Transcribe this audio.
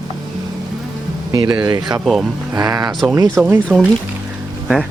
นี่เลยครับผมทรงนี้ทรงนี้ทรงนี้ นะ